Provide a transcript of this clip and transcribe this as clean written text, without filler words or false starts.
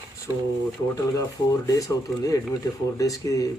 So టోటల్గా 4 days అవుతుంది admit. 4 డేస్కి.